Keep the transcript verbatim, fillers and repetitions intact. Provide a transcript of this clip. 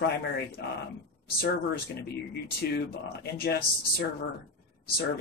Primary um, server is gonna be your YouTube uh, ingest server. Service.